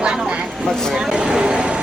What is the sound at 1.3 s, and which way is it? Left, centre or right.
Vehicle, right.